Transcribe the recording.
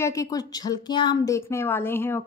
की कुछ झलकियां हम देखने वाले हैं।